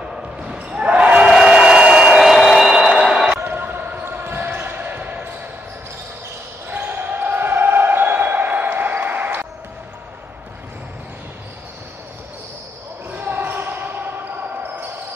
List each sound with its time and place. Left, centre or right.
0.1 s basketball bounce: centre
1.3 s a sound: centre
3.4 s basketball bounce: right
6.7 s basketball bounce: right
13.1 s basketball bounce: right